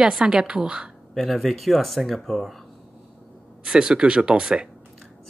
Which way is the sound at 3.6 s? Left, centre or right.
Centre.